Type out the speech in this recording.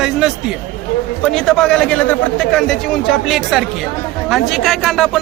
Size नसती. पण इथं बघायला गेलं तर प्रत्येक कांद्याची उंची आपली एकसारखी आहे आणि जी काय कांदा आपण